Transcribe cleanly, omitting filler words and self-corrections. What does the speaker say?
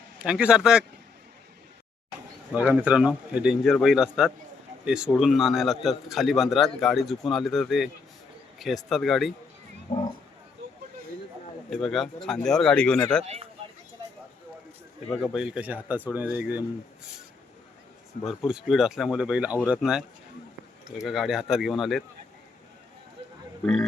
Thank you Sarthak. बघा मित्रांनो, हे डेंजर बैल असतात, ते सोडून आणायला लागतात खाली बांद्रात. गाडी झुपून आली तर ते खेचतात गाडी. हे बघा, खांद्यावर गाडी घेऊन येतात. हे बघा, बैल कसे हातात सोडून येते. एकदम भरपूर स्पीड असल्यामुळे बैल आवरत नाही. हे बघा, गाडी हातात घेऊन आलेत.